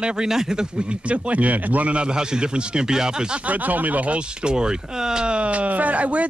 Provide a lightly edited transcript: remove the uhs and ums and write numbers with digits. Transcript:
Every night of the week doing Yeah, running out of the house in different skimpy outfits. Fred told me the whole story. Fred, I wear